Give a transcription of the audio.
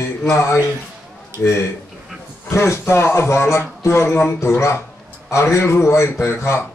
Nga ai Krista avanga tuar ngam tura a rilru a inpe kha.